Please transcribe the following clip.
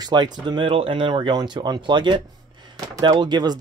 Slide to the middle, and then we're going to unplug it. That will give us